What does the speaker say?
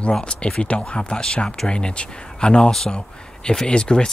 rot if you don't have that sharp drainage. And also, if it is gritty,